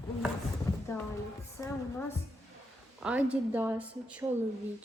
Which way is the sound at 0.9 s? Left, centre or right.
Centre.